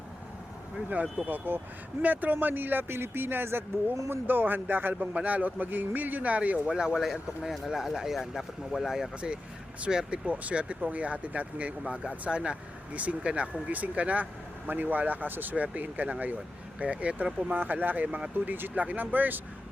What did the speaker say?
Ay, naantok ako. Metro Manila, Pilipinas at buong mundo, handa ka bang manalo at maging milyonaryo? Wala, wala yung antok na yan. Ala, ala, ayan. Dapat mawala yan kasi swerte po ang ihahatid natin ngayong umaga. At sana gising ka na. Kung gising ka na, maniwala ka, suswertehin ka na ngayon. Kaya eto na po mga kalaki, mga 2-digit lucky numbers.